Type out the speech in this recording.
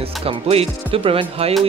Is complete to prevent high